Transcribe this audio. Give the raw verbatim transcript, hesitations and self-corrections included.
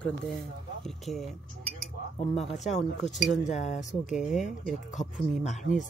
그런데 이렇게 엄마가 짜온 그 주전자 속에 이렇게 거품이 많이.